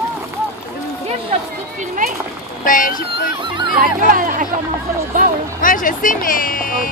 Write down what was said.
Kim, t'as-tu tout filmé? Ben, j'ai pas filmé. La queue, elle a commencé au bord, là. Ouais, je sais, mais.